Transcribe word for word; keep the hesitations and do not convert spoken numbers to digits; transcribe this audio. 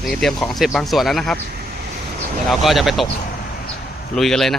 นี่เตรียมของเสร็จบางส่วนแล้วนะครับ เดี๋ยวเราก็จะไปตก ลุยกันเลยนะ